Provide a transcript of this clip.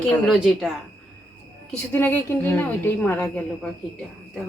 কিনলো যেটা কিছুদিন আগে কিনলি না, ওইটাই মারা গেল পাখিটা।